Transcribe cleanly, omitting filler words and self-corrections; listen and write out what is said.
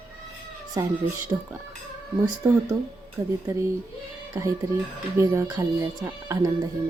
Sandwich dhokla मस्त होतो. कधीतरी काहीतरी वेगळं खाल्ल्याचा आनंदही.